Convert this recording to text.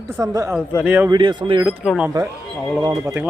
சந்தை அது தனியாக வீடியோஸ் வந்து எடுத்துட்டோம் நம்ம. அவ்வளோதான் வந்து பார்த்திங்களா.